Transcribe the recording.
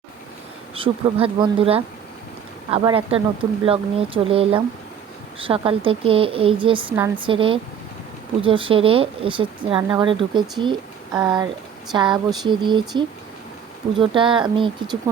সুপ্রভাত বন্ধুরা, আবার একটা নতুন ব্লগ নিয়ে চলে এলাম। সকাল থেকে এই যে স্নান সেরে পুজো সেরে এসে রান্নাঘরে ঢুকেছি আর চা বসিয়ে দিয়েছি। পুজোটা আমি কিছুক্ষণ।